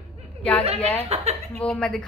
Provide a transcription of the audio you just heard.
क्या किया है वो मैं दिखा।